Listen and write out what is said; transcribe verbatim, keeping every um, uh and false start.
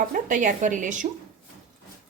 આપણે તૈયાર કરી લઈશું.